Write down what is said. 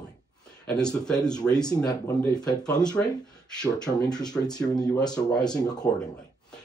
And as the Fed is raising that one-day Fed funds rate, short-term interest rates here in the US are rising accordingly.